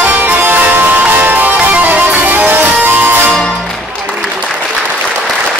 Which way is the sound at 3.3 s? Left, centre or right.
Centre.